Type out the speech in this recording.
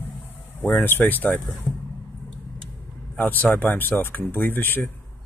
Wearing his face diaper. Outside by himself. Can you believe this shit?